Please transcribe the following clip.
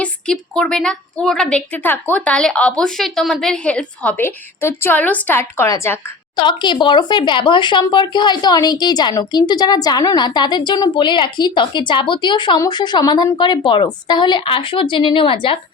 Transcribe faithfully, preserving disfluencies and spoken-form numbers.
Skip করবে না, পুরোটা দেখতে থাকো, তাহলে অবশ্যই তোমাদের হেল্প হবে। তো চলো স্টার্ট করা যাক। ত্বকে বরফের ব্যবহার সম্পর্কে হয়তো অনেকেই জানো, কিন্তু যারা জানো না তাদের জন্য বলে রাখি, ত্বকে যাবতীয় সমস্যা সমাধান করে বরফ। তাহলে আসো জেনে নেওয়া যাক।